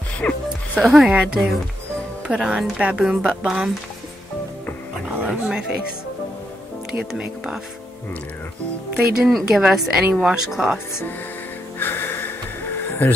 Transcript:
So I had to put on Baboon Butt Balm all over my face to get the makeup off. Yeah. They didn't give us any washcloths. There's